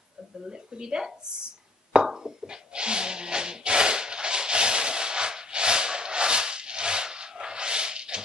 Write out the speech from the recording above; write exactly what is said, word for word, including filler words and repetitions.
Of the liquidy bits. And then